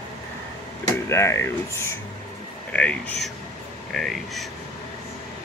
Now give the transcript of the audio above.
É isso, é isso, é isso.